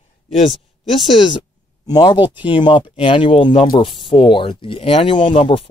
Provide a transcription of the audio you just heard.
Is this is Marvel Team Up Annual number 4, the annual number 4.